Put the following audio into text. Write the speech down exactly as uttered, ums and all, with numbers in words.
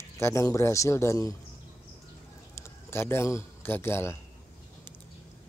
Kadang berhasil dan kadang gagal.